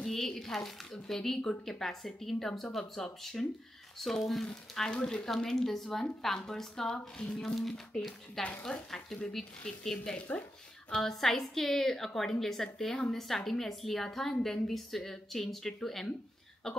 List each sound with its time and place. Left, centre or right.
0.0 s a woman's voice: centre
4.9 s a woman's voice: centre
6.9 s speech: left
7.4 s a woman's voice: centre
8.9 s a woman's voice: left